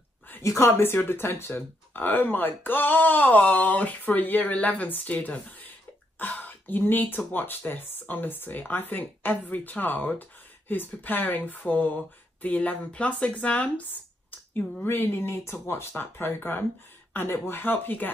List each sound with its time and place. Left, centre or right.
0.4 s speech: left
6.1 s cough: left
6.8 s speech: left
14.9 s speech: left